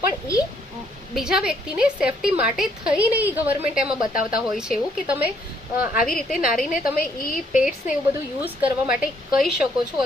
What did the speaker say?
પણ એ બીજા વ્યક્તિને સેફ્ટી માટે થઈને એ ગવર્મેન્ટ એમાં બતાવતા હોય છે એવું કે તમે આવી રીતે નારીને તમે એ પેડ્સને એવું બધું યુઝ કરવા માટે કહી શકો છો.